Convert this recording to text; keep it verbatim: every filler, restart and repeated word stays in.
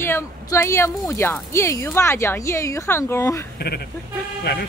业专业木匠，业余瓦匠，业余焊工。反正。